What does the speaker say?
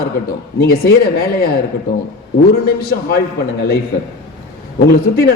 இருக்கட்டும், நீங்க செய்யற வேலையா இருக்கட்டும், ஒரு நிமிஷம் ஹால்ட் பண்ணுங்க லைஃப். உங்களை சுத்தி.